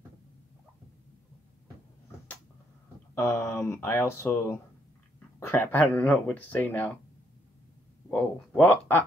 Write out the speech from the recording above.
I also, crap, I don't know what to say now. Whoa, well,